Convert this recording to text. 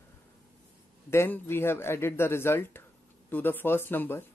Then we have added the result to the first number.